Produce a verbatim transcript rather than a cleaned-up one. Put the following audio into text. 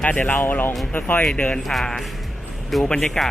อ่ะเดี๋ยวเราลองค่อยๆเดินพา ดูบรรยากาศ